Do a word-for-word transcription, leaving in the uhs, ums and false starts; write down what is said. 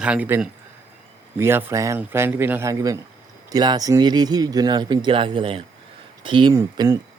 ทางที่เป็น we are fan fan ที่เป็นแนวทางที่เป็นกีฬาสิ่งดีๆที่อยู่ในเป็นกีฬาคืออะไรอะ ทีมเป็น